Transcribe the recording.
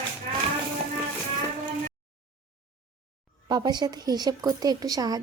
বাবার সাথে হিসেব করতে একটু সাহায্য।